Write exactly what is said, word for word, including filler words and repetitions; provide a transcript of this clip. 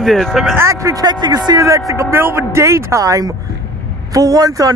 This. I'm actually catching a C S X in the middle of the daytime for once on.